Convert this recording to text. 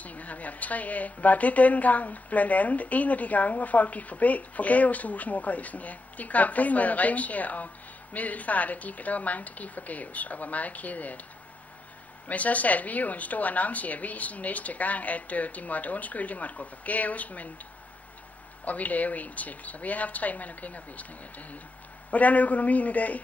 Har vi haft tre af. Var det dengang blandt andet en af de gange, hvor folk gik forgæves til husmorkredsen? Ja, de kom fra Fredericia og Middelfart, og der var mange, der gik forgæves og var meget kede af det. Men så satte vi jo en stor annonce i avisen næste gang, at de måtte undskylde, de måtte gå forgæves, og vi lavede en til. Så vi har haft tre mannequinopvisninger det hele. Hvordan er økonomien i dag?